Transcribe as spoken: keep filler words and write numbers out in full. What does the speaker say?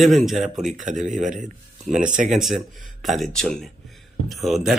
Eleven যারা পরীক্ষা দেবে এবারে, মানে সেকেন্ড সেম, তাদের জন্যে। তো।